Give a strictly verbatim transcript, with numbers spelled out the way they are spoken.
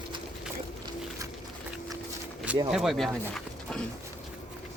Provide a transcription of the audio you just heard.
હે ભાઈ, બે.